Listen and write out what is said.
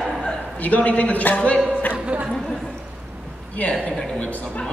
You got anything with chocolate? Yeah, I think I can whip something up.